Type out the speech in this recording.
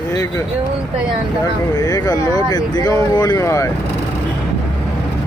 ඒක ලෝකෙ දිගම පොලිම ආයේ.